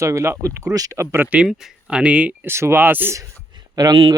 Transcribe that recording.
चवीला उत्कृष्ट, अप्रतिम आणि सुवास, रंग.